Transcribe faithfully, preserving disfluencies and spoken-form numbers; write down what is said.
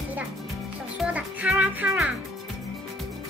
的所说的卡拉卡拉。